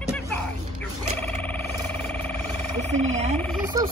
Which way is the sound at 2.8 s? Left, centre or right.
Right.